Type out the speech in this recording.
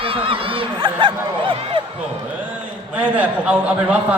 โถ่เอ้ย ไม่แต่ผมเอาเป็นว่าฟัง